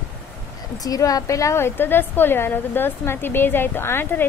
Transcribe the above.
0 આપેલા હોય તો દસકો લેવાનો, તો 10માંથી 2 જાય તો 8 રહે.